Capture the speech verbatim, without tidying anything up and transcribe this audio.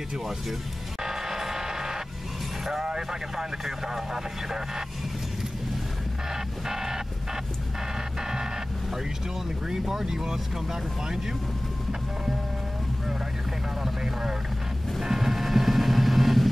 Get to us, dude. Uh, if I can find the tubes, I'll, I'll meet you there. Are you still on the green bar? Do you want us to come back and find you? Road. I just came out on the main road.